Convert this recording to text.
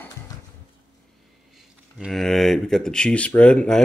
All right, we got the cheese spread. I